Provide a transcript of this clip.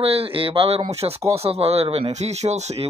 Va a haber muchas cosas, va a haber beneficios y